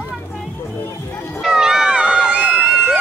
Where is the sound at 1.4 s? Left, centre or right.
Centre.